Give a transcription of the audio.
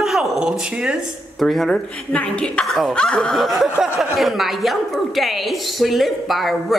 How old she is? 300? 90. Oh. In my younger days, we lived by a river.